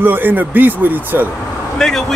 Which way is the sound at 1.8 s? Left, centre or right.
Centre.